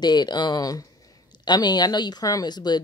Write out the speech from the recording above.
That, I mean, I know you promised, but